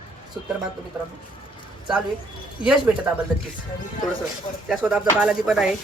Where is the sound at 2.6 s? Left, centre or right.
Centre.